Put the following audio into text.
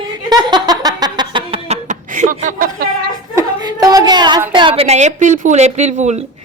তোমাকে আর আসতে হবে না, April fool, April fool.